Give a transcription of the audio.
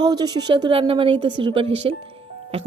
সহজ ও সুস্বাদু রান্না মানেই তো শ্রীরূপার হেসেল। এখন।